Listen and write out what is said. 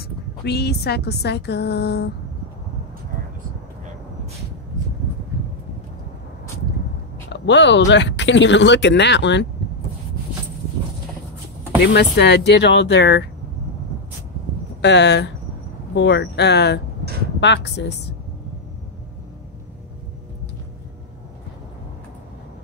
Recycle cycle. Whoa, I couldn't even look in that one. They must have did all their boxes.